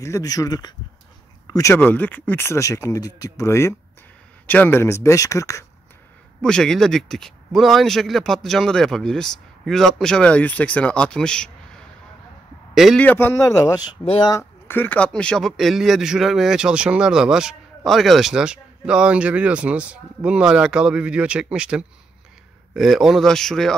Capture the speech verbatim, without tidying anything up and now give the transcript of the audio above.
Şekilde düşürdük. üçe böldük. üç sıra şeklinde diktik burayı. Çemberimiz beş kırk. Bu şekilde diktik. Bunu aynı şekilde patlıcanda da yapabiliriz. yüz altmışa veya yüz seksene altmış. elli yapanlar da var. Veya kırk altmış yapıp elliye düşürmeye çalışanlar da var. Arkadaşlar daha önce biliyorsunuz bununla alakalı bir video çekmiştim. Ee, onu da şuraya